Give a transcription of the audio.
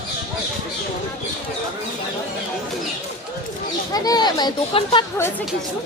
এখানে দোকানপাট হয়েছে কিছু।